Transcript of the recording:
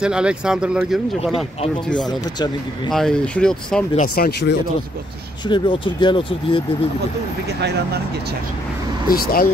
Alexander'ları görünce bana dürtüyor arada. Paçanı gibi. Ay şuraya otursam biraz sanki şuraya otur. Gel otur, otur. Şuraya bir otur gel otur diye dediği gibi. Ama dur, peki hayranların geçer. İşte ay.